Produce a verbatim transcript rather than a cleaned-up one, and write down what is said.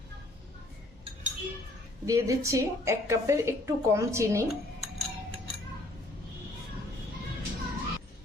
দিয়ে দিচ্ছি এক কাপের একটু কম চিনি।